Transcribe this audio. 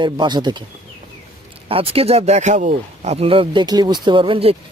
বাসা থেকে। আজকে যা দেখাবো আপনারা দেখলেই বুঝতে পারবেন যে।